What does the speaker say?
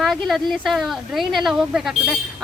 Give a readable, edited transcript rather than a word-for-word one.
ಬಾಗಿಲಲ್ಲಿ ಸಹ ಡ್ರೈನ್ ಎಲ್ಲ ಹೋಗಬೇಕಾಗ್ತದೆ.